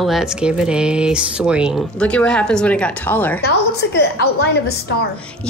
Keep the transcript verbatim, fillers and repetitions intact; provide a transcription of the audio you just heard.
Let's give it a swing. Look at what happens when it got taller. Now it looks like the outline of a star.